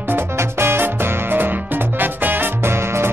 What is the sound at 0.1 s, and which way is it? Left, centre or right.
Music, right.